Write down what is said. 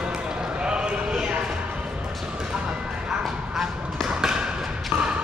Yeah. I'm okay.